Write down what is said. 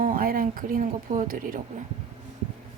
아이라인 그리는 거 보여드리려고요.